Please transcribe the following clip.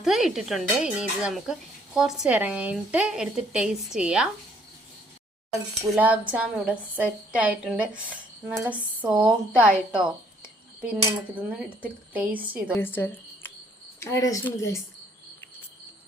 ഇത് ഇട്ടിട്ടുണ്ട്. ഇനി ഇത് നമുക്ക് കുറച്ച് നേരം കഴിഞ്ഞിട്ട് എടുത്ത് ടേസ്റ്റ് ചെയ്യാം. ഗുലാബ് ജാം ഇവിടെ സെറ്റായിട്ടുണ്ട്. നല്ല സോഫ്റ്റ് ആയിട്ടോ. പിന്നെ നമുക്കിതൊന്ന് എടുത്ത് ടേസ്റ്റ് ചെയ്തോ. Taste guys.